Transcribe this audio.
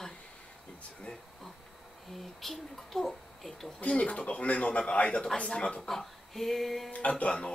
いいんですよね。筋肉と、筋肉とか骨のなんか間とか隙間とか、あと。